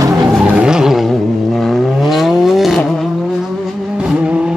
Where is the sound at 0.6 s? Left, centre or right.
Centre.